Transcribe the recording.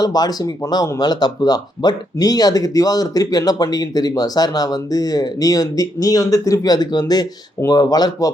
Body shaming பண்ணால் அவங்க மேலே தப்பு தான். பட் நீங்கள் அதுக்கு திவாகர் திருப்பி என்ன பண்ணீங்கன்னு தெரியுமா சார்? நான் வந்து நீங்கள் வந்து திருப்பி அதுக்கு வந்து உங்கள் வளர்ப்பு.